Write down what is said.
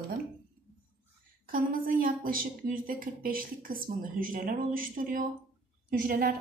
Kanımızın yaklaşık %45'lik kısmını hücreler oluşturuyor. Hücreler